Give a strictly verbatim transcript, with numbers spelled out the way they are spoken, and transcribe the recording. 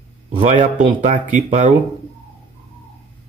Vai apontar aqui para o